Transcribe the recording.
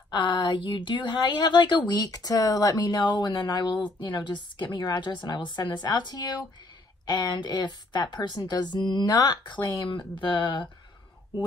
You have like a week to let me know, and then I will, you know, just get me your address and I will send this out to you. And if that person does not claim the